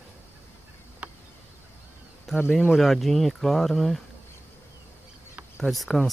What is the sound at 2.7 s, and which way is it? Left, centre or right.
Speech, centre.